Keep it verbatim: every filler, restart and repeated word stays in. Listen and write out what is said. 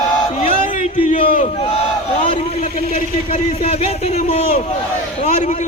CITU. కార్మికులకందరికీ కనీస వేతనము, కార్మికుల.